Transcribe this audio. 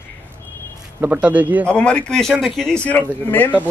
दुपट्टा देखिए। अब हमारी क्रिएशन देखिए जी, सिर्फ मेन।